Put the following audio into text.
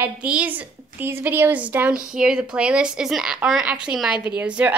These videos down here, the playlist, aren't actually my videos. They're